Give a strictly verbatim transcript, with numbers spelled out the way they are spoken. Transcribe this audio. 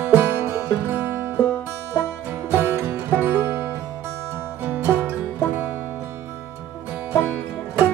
(no speech)